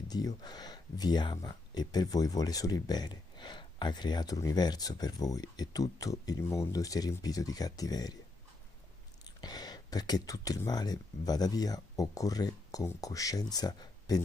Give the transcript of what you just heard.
Dio vi ama e per voi vuole solo il bene. Ha creato l'universo per voi e tutto il mondo si è riempito di cattiverie. Perché tutto il male vada via occorre con coscienza pensare.